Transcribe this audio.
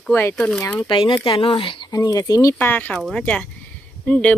กล้วยต้นหยังไปเนาะจ้ะเนาะอันนี้ก็สิมีปลาเขาเนาะจ้ะ มันเดิม